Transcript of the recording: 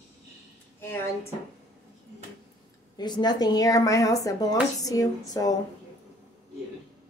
And there's nothing here in my house that belongs to you, so. Yeah.